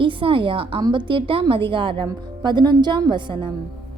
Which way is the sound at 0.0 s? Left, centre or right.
Centre.